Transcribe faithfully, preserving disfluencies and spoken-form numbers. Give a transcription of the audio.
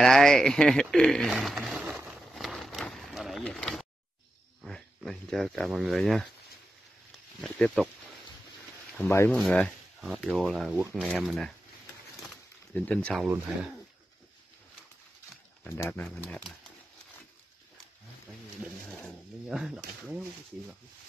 Đây. Đây, đây chào cả mọi người nha. Lại tiếp tục thăm bẫy mọi người. Đó, vô là quất em rồi nè. Dính chân sau luôn thầy. Mình đẹp nè, mình đẹp nè. Định hơi mới nhớ đậu léo cái chuyện rồi.